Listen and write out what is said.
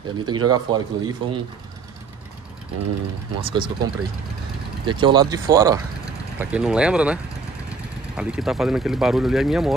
E ali tem que jogar fora aquilo ali, foi umas coisas que eu comprei. E aqui é o lado de fora, ó. Pra quem não lembra, né? Ali que tá fazendo aquele barulho ali é a minha moto.